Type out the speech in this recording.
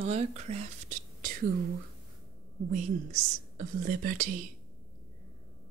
StarCraft 2 Wings of Liberty.